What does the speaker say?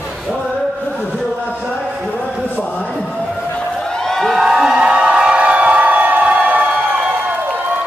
Well, Eric Chris was here last night. He left this behind.